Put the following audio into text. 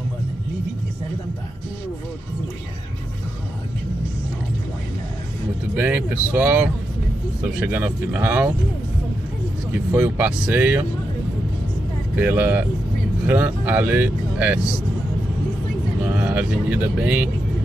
Lévis et Saint-Rédempteur. Muito bem, pessoal, estamos chegando ao final. Esse aqui foi o passeio pela Grand Allée Est, uma avenida bem